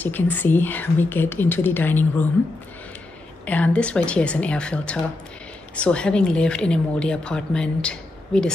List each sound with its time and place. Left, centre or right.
0.0 s speech: centre
3.4 s a woman's voice: centre